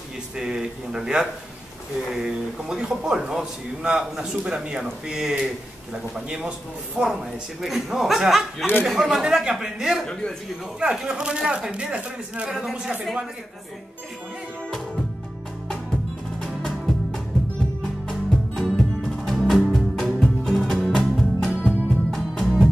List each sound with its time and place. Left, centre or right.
0.4 s a man's voice: centre
7.6 s a man's voice: centre
12.4 s speech: centre
16.3 s music: centre